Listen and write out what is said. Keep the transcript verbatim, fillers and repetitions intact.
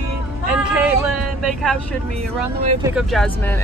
And Caitlin, they captured me. We're on the way to pick up Jasmine.